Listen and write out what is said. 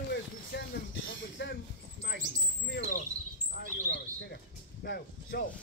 Is we'll send Maggie. Come here, Rose. Ah, you're all right. Stay there. Now, so.